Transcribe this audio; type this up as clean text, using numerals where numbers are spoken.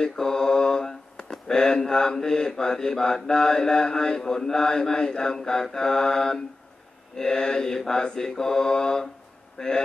โก เป็นธรรมที่ปฏิบัติได้และให้ผลได้ไม่จำกัดกาล เอหิปัสสิโก เป